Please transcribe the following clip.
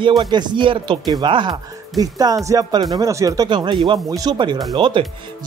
Yegua que es cierto que baja distancia, pero no es menos cierto que es una yegua muy superior al lote.